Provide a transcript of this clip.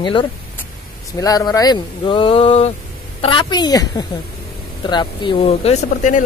Ini, Lur. Bismillahirrahmanirrahim. Go terapi. Terapi. Wow, seperti ini.